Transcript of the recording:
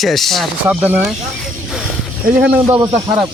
শেষ। হ্যাঁ, সাবধান হয়। এই যেখানে কিন্তু অবস্থা খারাপ।